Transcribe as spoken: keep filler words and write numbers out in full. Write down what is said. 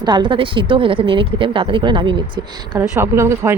ডালটা তাতে সিদ্ধ হয়ে গেছে, নেড়ে খেতে আমি তাড়াতাড়ি করে নামিয়ে নিচ্ছি, কারণ সবগুলো আমাকে ঘরে।